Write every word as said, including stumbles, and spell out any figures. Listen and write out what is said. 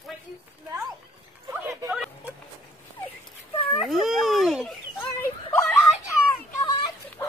Wait, you smell? Mm. Sorry. Hold on, Jerry, come on.